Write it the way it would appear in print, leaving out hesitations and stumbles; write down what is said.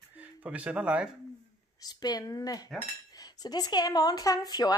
For vi sender live. Spændende. Ja. Så det sker i morgen kl. 14.